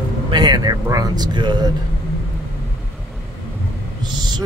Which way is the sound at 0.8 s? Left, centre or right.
Right.